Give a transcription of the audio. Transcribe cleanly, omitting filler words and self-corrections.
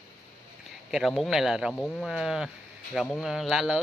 Cái rau muống này là rau muống lá lớn.